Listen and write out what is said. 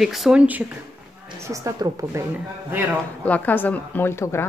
Rixonчик. Si sta troppo bene. Vero? La casa molto grande.